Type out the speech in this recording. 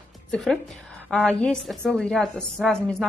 Цифры. Есть целый ряд с разными знаками.